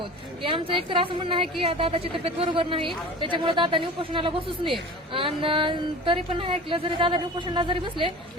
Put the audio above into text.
की आमचं एक तर असं म्हणणं आहे की दादाची तब्येत बरोबर नाही, त्याच्यामुळे दादानी उपोषणाला बसूच नये. आणि तरी पण नाही ऐकलं, जरी दादानी उपोषणाला जरी बसले.